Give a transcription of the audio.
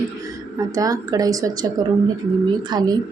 आता कढई स्वच्छ करून घेतली मी खाली.